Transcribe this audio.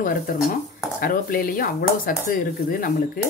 வறுத்துடணும். கருவேப்பிலையிலையும் அவ்வளோ சத்து இருக்குது நம்மளுக்கு.